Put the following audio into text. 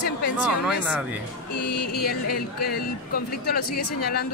En pensiones. No, no hay nadie. Y el conflicto lo sigue señalando.